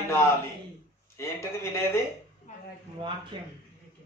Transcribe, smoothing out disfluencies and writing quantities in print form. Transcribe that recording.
వినాలి. ఏంటిది వినేది? వాక్యం.